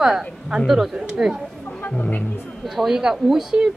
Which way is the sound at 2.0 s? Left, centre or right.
Left.